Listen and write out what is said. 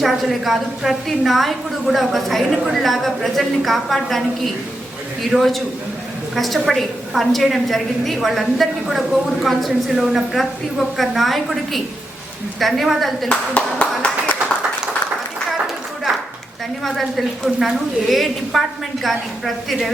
ఇన్ఛార్జీలే కాదు, ప్రతి నాయకుడు కూడా ఒక సైనికుడిలాగా ప్రజల్ని కాపాడడానికి ఈరోజు కష్టపడి పనిచేయడం జరిగింది. వాళ్ళందరికీ కూడా కోవూరు కాన్స్టిట్యున్సీలో ఉన్న ప్రతి ఒక్క నాయకుడికి ధన్యవాదాలు తెలుపుకుంటున్నాను. అలాగే అధికారులకు కూడా ధన్యవాదాలు తెలుపుకుంటున్నాను. ఏ డిపార్ట్మెంట్ కానీ ప్రతి.